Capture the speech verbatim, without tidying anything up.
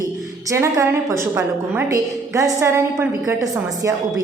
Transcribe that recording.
જેના કારણે પશુપાલકો માટે ઘાસચારાની પણ વિકટ સમસ્યા ઊભી.